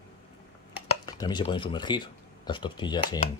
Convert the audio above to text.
También se pueden sumergir las tortillas en